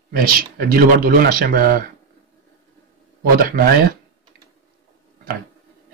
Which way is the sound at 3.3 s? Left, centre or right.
Right.